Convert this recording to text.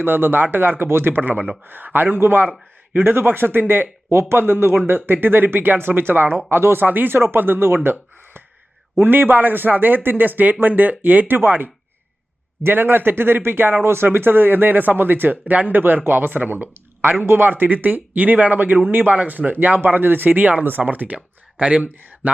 പറയുന്നതെന്ന് നാട്ടുകാർക്ക് ബോധ്യപ്പെടണമല്ലോ. അരുൺകുമാർ ഇടതുപക്ഷത്തിന്റെ ഒപ്പം നിന്നുകൊണ്ട് തെറ്റിദ്ധരിപ്പിക്കാൻ ശ്രമിച്ചതാണോ, അതോ സതീശനൊപ്പം നിന്നുകൊണ്ട് ഉണ്ണി ബാലകൃഷ്ണൻ അദ്ദേഹത്തിന്റെ സ്റ്റേറ്റ്മെൻറ്റ് ഏറ്റുപാടി ജനങ്ങളെ തെറ്റിദ്ധരിപ്പിക്കാനാണോ ശ്രമിച്ചത് എന്നതിനെ സംബന്ധിച്ച് രണ്ടു പേർക്കും അവസരമുണ്ട്. അരുൺകുമാർ തിരുത്തി, ഇനി വേണമെങ്കിൽ ഉണ്ണി ബാലകൃഷ്ണന് ഞാൻ പറഞ്ഞത് ശരിയാണെന്ന് സമർത്ഥിക്കാം. കാര്യം.